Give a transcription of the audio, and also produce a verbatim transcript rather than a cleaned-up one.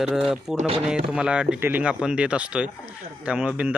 तर पूर्णपणे तुम्हाला डिटेलिंग आपण देत असतोय, त्यामुळं बिंदा.